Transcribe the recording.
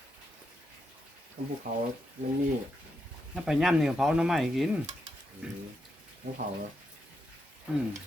ทำภูเขามันมี ถ้าไปย่ำนี่ก็เผาหน่อไม้กิน อืมภูเขาเนาะ อืม